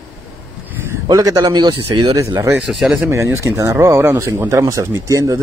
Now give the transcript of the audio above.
Hola, ¿qué tal amigos y seguidores de las redes sociales de Meganews Quintana Roo? Ahora nos encontramos transmitiendo.